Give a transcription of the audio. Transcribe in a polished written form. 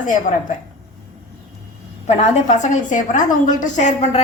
செய்ய போகிறேன். இப்போ நான் வந்து பசங்களுக்கு செய்ய போகிறேன், அதை உங்கள்கிட்ட ஷேர் பண்ணுறேன்.